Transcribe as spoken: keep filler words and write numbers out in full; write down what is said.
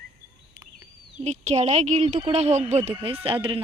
ಇಲ್ಲಿ ಕೆಳಗಿಳಿದು ಕೂಡ ಹೋಗ್ಬೋದು ಗೈಸ್, ಆದರೆ.